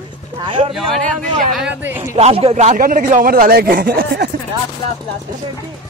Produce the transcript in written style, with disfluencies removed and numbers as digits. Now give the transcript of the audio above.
Crash card എടുക്ക് ജോമന്റെ തലയൊക്കെ.